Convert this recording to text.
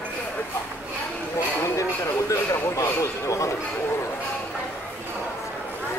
産んでみたらまあそうですよね、わかんないですね。